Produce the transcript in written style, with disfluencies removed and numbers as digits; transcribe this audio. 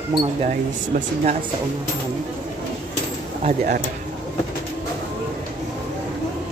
Mga guys, basig naa sa unahan. Adi ara.